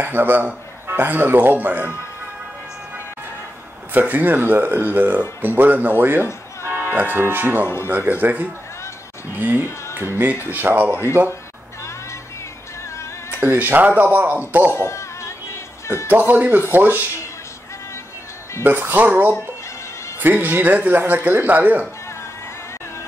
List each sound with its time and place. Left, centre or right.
0.0 s speech: right
3.9 s speech: right
7.6 s speech: left
7.9 s speech: right
13.3 s speech: right
14.7 s music: left
16.1 s speech: right
18.6 s speech: right